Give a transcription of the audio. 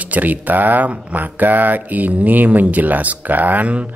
Cerita, maka ini menjelaskan.